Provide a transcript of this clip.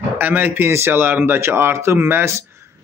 Əmək pensiyalarındakı artım məhz